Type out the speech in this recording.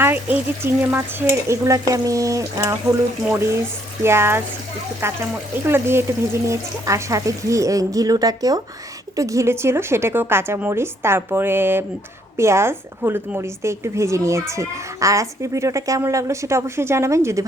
আর এই যে চিংড়ি মাছের এগুলাকে আমি হলুদ মরিচ, পেঁয়াজ, একটু কাঁচামরিচ এগুলো দিয়ে একটু ভেজে নিয়েছি। আর সাথে ঘিলুটাকেও একটু ঘিলু ছিল সেটাকেও কাঁচামরিচ, তারপরে পেঁয়াজ, হলুদ মরিচ দিয়ে একটু ভেজে নিয়েছি। আর আজকের ভিডিওটা কেমন লাগলো সেটা অবশ্যই জানাবেন। যদি